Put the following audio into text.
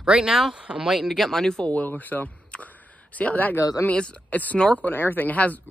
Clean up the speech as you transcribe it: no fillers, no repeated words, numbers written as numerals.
Right now, I'm waiting to get my new four-wheeler, so see how that goes. I mean, it's snorkeled and everything. It has